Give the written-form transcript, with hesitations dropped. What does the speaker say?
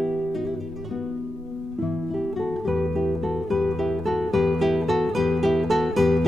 (no speech)